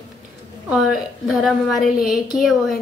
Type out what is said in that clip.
और धर्म हमारे लिए एक ही है, वो है।